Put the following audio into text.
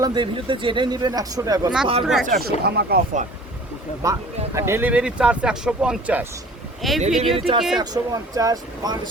এই ভিডিওতে যেটাই নেবেন 100 টাকা গজ, পার গজ 100, ধামাকা offer. Delivery charge 150। এই ভিডিও থেকে 150।